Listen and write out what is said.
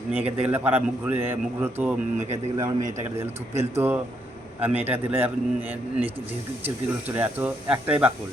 মেয়েকে দেখলে পাড়া মুখ ঘুরে মুখ ঘুরতো, মেয়েকে দেখলে আমার মেয়েটাকে দেখলে থুপ ফেলতো, আর মেয়েটা দিলে চিলকি করে চলে যেত। একটাই বাকুল।